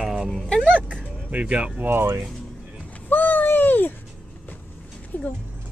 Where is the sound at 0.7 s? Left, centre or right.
Left.